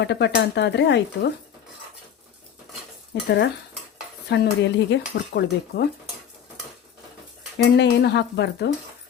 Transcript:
ಪಟ ಪಟ ಅಂತ ಆದರೆ ಆಯಿತು. ಈ ಥರ ಸಣ್ಣ ಉರಿಯಲ್ಲಿ ಹೀಗೆ ಹುರ್ಕೊಳ್ಬೇಕು. ಎಣ್ಣೆ ಏನು ಹಾಕಬಾರ್ದು.